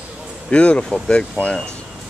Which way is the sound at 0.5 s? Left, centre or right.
Left.